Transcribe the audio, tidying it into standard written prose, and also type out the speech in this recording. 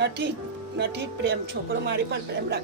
નથી, નથી જ પ્રેમ. છોકરો મારી પર પ્રેમ રાખે.